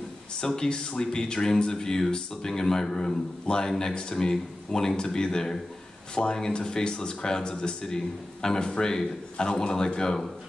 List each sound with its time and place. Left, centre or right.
0.4 s a man's voice: centre